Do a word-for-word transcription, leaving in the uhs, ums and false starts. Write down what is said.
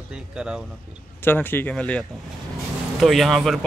देख कर आओ ना फिर। चलो ठीक है, मैं ले आता हूँ। तो यहाँ पर।